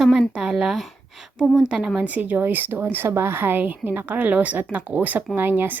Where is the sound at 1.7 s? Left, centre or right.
Centre.